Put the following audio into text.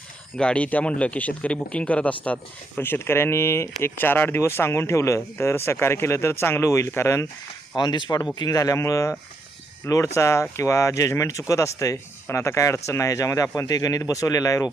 गाडी त्या म्हटलं की शेतकरी बुकिंग करत असतात, पण शेतकऱ्यांनी एक 4-8 दिवस सांगून ठेवलं तर, सहकार्य केलं तर चांगलं होईल, कारण on the spot booking झाल्यामुळं लोडचा किंवा जजमेंट चुकत असतंय. पण आता काय अडचण नाही, ह्याच्यामध्ये आपण ते गणित बसवलेलं आहे.